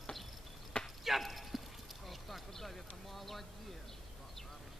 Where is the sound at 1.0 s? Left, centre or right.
Centre.